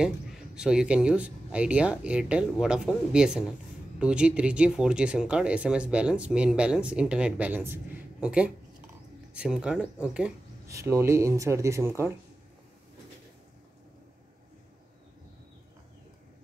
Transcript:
So you can use Idea, Airtel, Vodafone, BSNL, 2G, 3G, 4G SIM card, SMS balance, main balance, internet balance. Okay, SIM card. Okay, slowly insert the SIM card.